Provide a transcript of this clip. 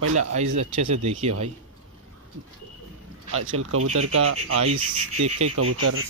पहले आइज़ अच्छे से देखिए भाई, आजकल कबूतर का आइज़ देख के कबूतर।